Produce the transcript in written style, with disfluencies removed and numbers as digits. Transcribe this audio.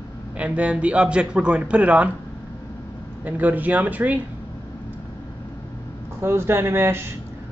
And then the object we're going to put it on. Then go to Geometry, close Dynamesh.